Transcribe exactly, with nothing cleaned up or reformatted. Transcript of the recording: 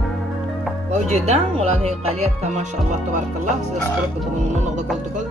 Waa ujeedaan, walaalahay qaaliyaadka, maasha Allah, tabaaraka Allah, sidaas quruxda badan uu noo noqdo golda gold.